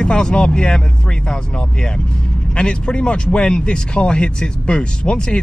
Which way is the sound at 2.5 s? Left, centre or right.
Left.